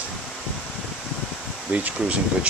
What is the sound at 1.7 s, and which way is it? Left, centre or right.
Speech, right.